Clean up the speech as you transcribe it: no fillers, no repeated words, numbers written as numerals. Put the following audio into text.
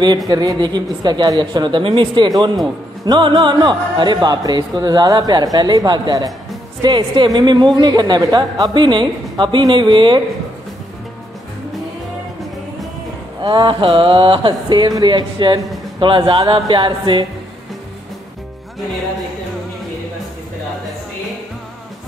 Wait कर रही है, देखिए इसका क्या रिएक्शन होता है। Mimi stay, don't move, no no no. अरे बाप रे, इसको तो ज्यादा प्यार है, पहले ही भाग जा रहा है। स्टे स्टे मिमी, मूव नहीं करना है बेटा, अभी नहीं अभी नहीं, wait. Same reaction, थोड़ा ज्यादा प्यार से। मेरा देखते हैं मिमी मेरे पास किस तरह आता है। स्टे।